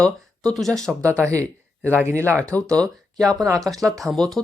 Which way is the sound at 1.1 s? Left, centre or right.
Right.